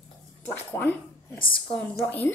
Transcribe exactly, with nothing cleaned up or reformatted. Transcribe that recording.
Black one that's gone rotten.